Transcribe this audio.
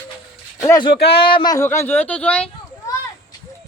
એટલે છોકરા, મારા છોકરાને જોયો તો જોઈ.